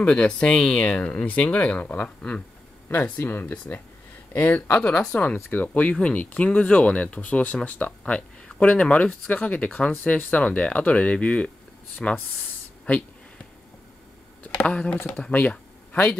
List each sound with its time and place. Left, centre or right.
0.0 s speech: centre
14.4 s speech: centre